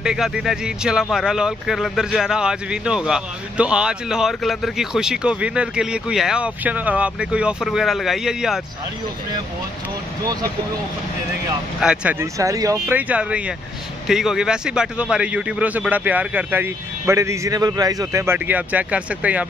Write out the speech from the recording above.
का दिन है जी, इंशाल्लाह हमारा लाहौर कलंदर जो है ना आज विन होगा। तो आज लाहौर कलंदर की खुशी को विनर के लिए कोई है ऑप्शन, आपने कोई ऑफर वगैरह लगाई है जी आज? सारी ऑफर है बहुत, जो सब कोई ऑफर दे देंगे आप। अच्छा जी, सारी ऑफर ही चल रही हैं, ठीक होगी। वैसे ही बट तो हमारे यूट्यूबरों से बड़ा प्यार करता है जी, बड़े रीजनेबल प्राइस होते हैं बट के, आप चेक कर सकते हैं यहाँ।